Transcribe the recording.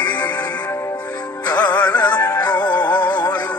തളർന്നോരു.